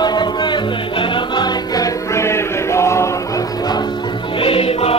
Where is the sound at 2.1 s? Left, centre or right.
Left.